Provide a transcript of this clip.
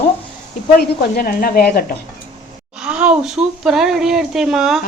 இப்போ இது கொஞ்சம் நல்லா வேகட்டும். வாவ், சூப்பராக ரெடி ஆயிடுத்தேம்மா.